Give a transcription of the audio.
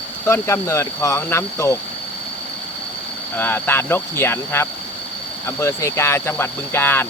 ต้นกำเนิดของน้ำตก ตาดนกเขียนครับ อำเภอเซกาจังหวัดบึงกาฬ